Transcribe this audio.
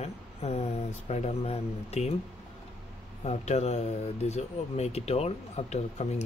Spider-Man theme. After this, make it all after coming.